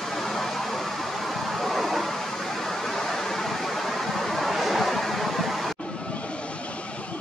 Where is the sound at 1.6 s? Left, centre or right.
Centre.